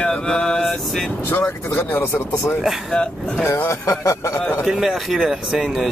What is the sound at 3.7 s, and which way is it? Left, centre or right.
Speech, left.